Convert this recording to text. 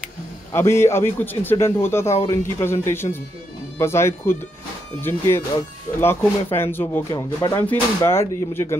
अभी अभी कुछ इंसिडेंट होता था और इनकी प्रेजेंटेशंस बज़ाहिर खुद जिनके लाखों में फैंस हो वो क्या होंगे। But I am feeling bad, ये मुझे।